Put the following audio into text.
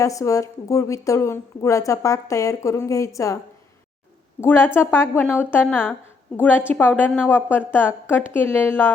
गॅसवर गूळ वितळून गुळाचा पाक तयार करून घ्यायचा. गुळाचा पाक बनवताना गुळाची पावडर न वापरता कट केलेला.